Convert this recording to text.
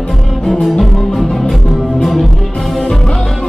(no speech)